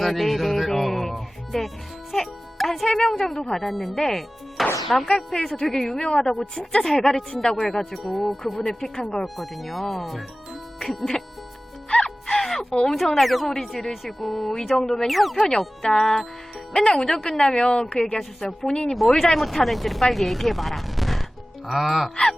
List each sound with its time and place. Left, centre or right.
0.0 s music: centre
2.8 s a woman's voice: centre
3.6 s speech: centre
5.0 s a woman's voice: centre
8.6 s a woman's voice: centre
9.2 s speech: centre
10.8 s music: centre
11.9 s music: left
12.2 s a sound: centre
12.9 s speech: centre
15.4 s a woman's voice: centre
19.0 s speech: centre
22.1 s speech: centre